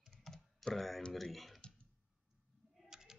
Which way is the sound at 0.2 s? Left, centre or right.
Centre.